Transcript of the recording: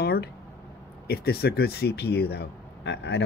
If this is a good CPU though. I don't.